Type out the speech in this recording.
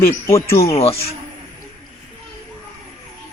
প্রচুর রস।